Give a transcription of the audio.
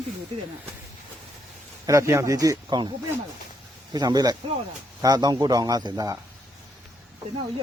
အဲ့ဒါ ဖြစ်အောင်ဖြေကြည့် ကောင်းတယ်။ ပိုက်ဆံပေးလိုက်။ ဒါ 1950 ဒါ။